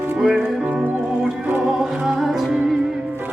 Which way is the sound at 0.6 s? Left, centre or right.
Right.